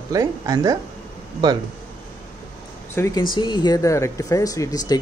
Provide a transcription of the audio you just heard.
Supply and the bulb. So we can see here the rectifier, so it is taken.